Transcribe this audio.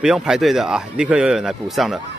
不用排队的啊，立刻有人来补上了。